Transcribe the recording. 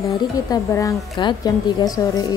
Dari kita berangkat jam 3 sore.